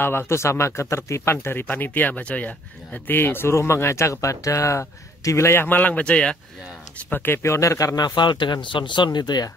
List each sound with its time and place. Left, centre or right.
0.0 s speech: left; by 6.3 s centre
7.1 s a man's voice: left